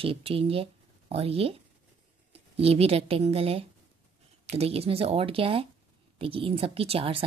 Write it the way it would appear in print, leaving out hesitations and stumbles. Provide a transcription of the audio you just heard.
Shape change है, और ये भी रेक्टेंगल है। तो देखिए इसमें से ऑड क्या है, देखिए इन सब की चार।